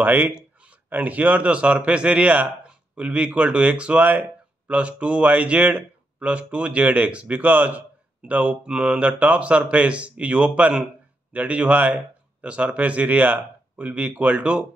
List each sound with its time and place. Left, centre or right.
0.0 s speech: right